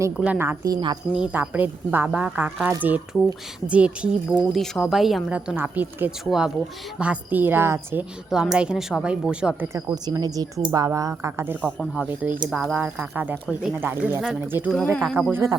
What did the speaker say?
অনেকগুলা নাতি নাতনি, তারপরে বাবা, কাকা, জেঠু, জেঠি, বৌদি সবাই আমরা তো নাপিতকে ছোঁয়াবো, ভাস্তিরা আছে। তো আমরা এখানে সবাই বসে অপেক্ষা করছি, মানে জেঠু, বাবা, কাকাদের কখন হবে। তো এই যে বাবা আর কাকা দেখো এখানে দাঁড়িয়ে আছে, মানে জেঠুর হবে, কাকা বসবে।